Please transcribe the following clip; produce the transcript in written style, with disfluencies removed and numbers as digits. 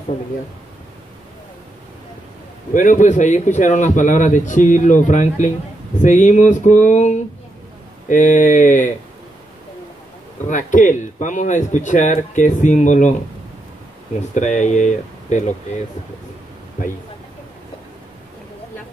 Familiar. Bueno, pues ahí escucharon las palabras de Chilo Franklin. Seguimos con Raquel. Vamos a escuchar qué símbolo nos trae ahí ella de lo que es, pues, país.